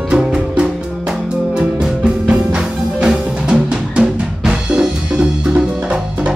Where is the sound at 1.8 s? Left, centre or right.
Centre.